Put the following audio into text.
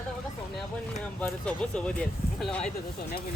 आता बघा, सोन्या पण बरं सोबत सोबत येईल. मला माहित होतं सोन्या पण.